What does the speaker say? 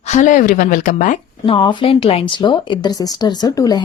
Hello everyone, welcome back. నా offline క్లయింట్స్లో ఇద్దరు sisters 2.